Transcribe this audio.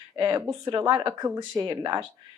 Bu sıralar akıllı şehirler,